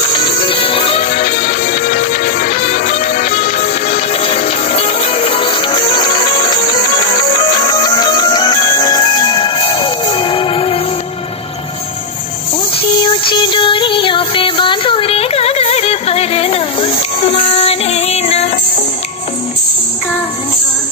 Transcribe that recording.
ऊंची ऊंची डोरियों पे बांधो रे घाघर पर ना माने ना।